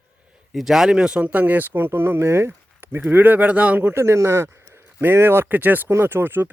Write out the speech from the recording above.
ఈ జాలి మేము సొంతంగా వేసుకుంటున్నాం. మేమే మీకు వీడియో పెడదాం అనుకుంటే నిన్న మేమే వర్క్ చేసుకున్నాం. చూపి.